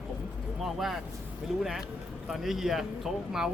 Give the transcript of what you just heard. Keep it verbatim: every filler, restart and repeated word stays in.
ผมผมมองว่าไม่รู้นะ ตอนนี้เฮียเขามา